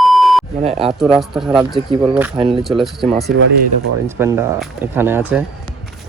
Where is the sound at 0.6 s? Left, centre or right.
Right.